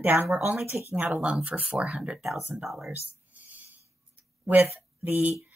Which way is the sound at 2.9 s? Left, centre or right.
Right.